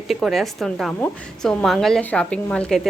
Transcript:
కొనేస్తుంటాము. So మాంగళ్య shopping మాల్కి అయితే.